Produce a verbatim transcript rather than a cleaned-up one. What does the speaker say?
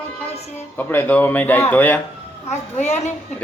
થાય છે. કપડે ધોવા માંડ્યા, ધોયા? આજ ધોયા ને.